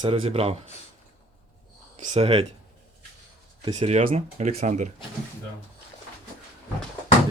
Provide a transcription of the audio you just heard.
Все розібрав. Все геть. Ти серйозно, Олександр? Да.